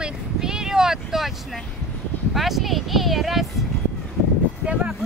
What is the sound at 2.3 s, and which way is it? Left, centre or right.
Speech, centre.